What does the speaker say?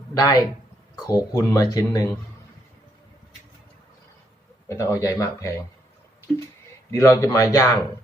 ได้โคคุณมาชิ้นหนึ่ง ไม่ต้องเอาใหญ่มากแพง เดี๋ยวเราจะมาย่าง